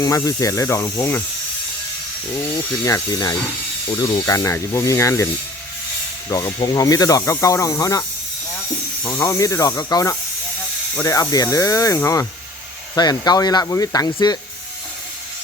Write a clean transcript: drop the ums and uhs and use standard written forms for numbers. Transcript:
มาพิเศษเลยดอกลำโพงอ่ะ โอ้ขึ้นยากปีไหนโอ้ฤดูกาลหน้าจะบ่มีงานเล่น ดอกลำโพงเขามีแต่ดอกเก่าๆน้องเขาเนาะ ของเขามีแต่ดอกเก่าๆเนาะ บ่ได้อัปเดตเลยของเขาอะ ใส่อันเก่านี่ละบ่มีตังค์ซื้อ